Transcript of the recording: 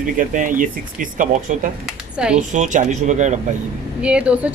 भी कहते हैं। ये 6 पीस का बॉक्स होता है, 240 रुपये का डब्बा ये भी। ये 200।